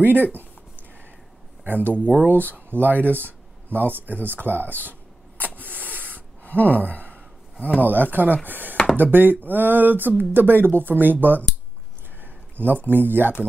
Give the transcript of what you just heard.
Read it. And the world's lightest mouse in its class. Huh. I don't know. That's kind of debate. It's debatable for me, but enough me yapping.